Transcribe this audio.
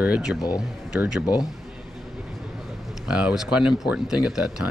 Dirigible was quite an important thing at that time.